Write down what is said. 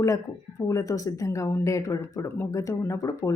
పూలతో సిద్ధంగా ఉండేటప్పుడు, మొగ్గతో ఉన్నప్పుడు పూల.